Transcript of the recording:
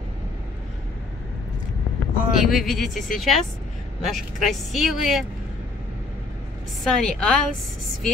И вы видите сейчас наши красивые Sunny Isles.